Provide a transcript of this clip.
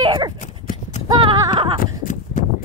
Here! Ah!